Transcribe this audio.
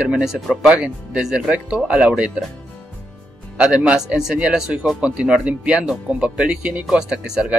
Gérmenes se propaguen desde el recto a la uretra. Además, enséñale a su hijo a continuar limpiando con papel higiénico hasta que salga.